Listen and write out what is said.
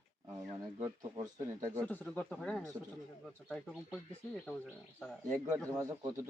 মানে গর্ত করছেন এটা? ছোট ছোট গর্ত করে, ছোট ছোট গর্ত ট্রাইকো কম্পোস্ট দিছি, এটা মধ্যে চারা। এক গর্তের মাঝে কতটুকু?